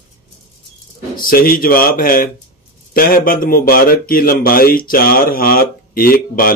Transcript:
सही जवाब है तहबंद मुबारक की लंबाई 4 हाथ 1 बालिश।